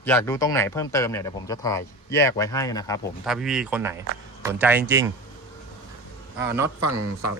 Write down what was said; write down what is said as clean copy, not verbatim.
อยากดูตรงไหนเพิ่มเติมเนี่ยเดี๋ยวผมจะถ่ายแยกไว้ให้นะครับผมถ้าพี่ๆคนไหนสนใจจริงๆน็อตฝั่งเสา